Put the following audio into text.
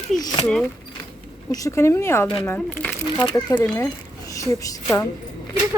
Şu. Uçlu kalemi niye aldın hemen? Tahta kalemi. Şu yapışkan.